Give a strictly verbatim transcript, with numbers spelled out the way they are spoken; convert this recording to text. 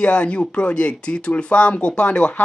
New project. Tulifahamu kwa upande wa.